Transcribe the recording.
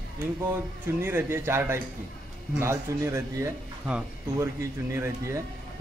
इनको चुन्नी रहती है चार टाइप की। लाल चुन्नी रहती है, तुअर की चुन्नी रहती है।